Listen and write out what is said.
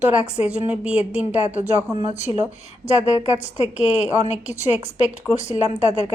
রাখছে, এই জন্য বিয়ের দিনটা এত জঘন্য ছিল। যাদের কাছ থেকে অনেক কিছু এক্সপেক্ট করছিলাম তাদের।